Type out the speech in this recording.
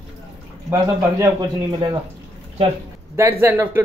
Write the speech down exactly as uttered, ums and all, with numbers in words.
बस अब भग जाओ, कुछ नहीं मिलेगा, चल। That's the end of.